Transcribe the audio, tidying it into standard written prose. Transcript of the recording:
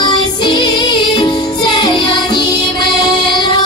सी।